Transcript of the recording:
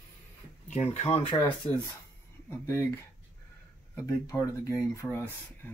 Again, contrast is a big part of the game for us.